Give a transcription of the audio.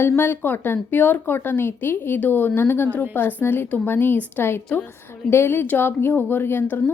Mulmul cotton, pure cotton ಐತಿ ಇದು. ನನಗಂತೂ ಪರ್ಸ್ನಲಿ ತುಂಬಾ ಇಷ್ಟ ಆಯಿತು. ಡೈಲಿ ಜಾಬ್ಗೆ ಹೋಗೋರಿಗೆ ಅಂತೂ.